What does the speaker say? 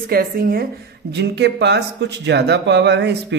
कैसी हैं? जिनके पास कुछ ज़्यादा पावर है, स्पीड।